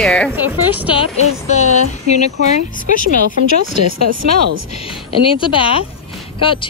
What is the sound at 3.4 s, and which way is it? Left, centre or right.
Speech, left.